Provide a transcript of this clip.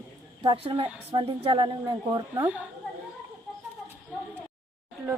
తక్షణమే స్పందించాలని మేము కోరుతున్నాం.